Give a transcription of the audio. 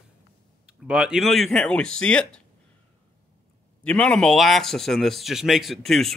But even though you can't really see it, the amount of molasses in this just makes it too sweet.